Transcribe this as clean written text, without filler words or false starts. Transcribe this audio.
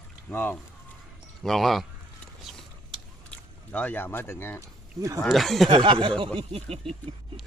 Ngon. Ngon ha. Đó giờ mới từng ăn.